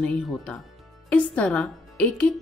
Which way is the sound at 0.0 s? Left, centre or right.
Centre.